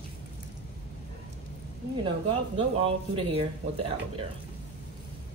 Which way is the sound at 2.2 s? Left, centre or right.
Centre.